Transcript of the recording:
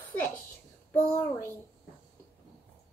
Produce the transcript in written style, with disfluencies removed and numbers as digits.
Fish. Boring.